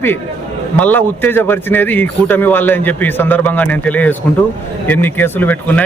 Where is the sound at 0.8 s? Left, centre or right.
Centre.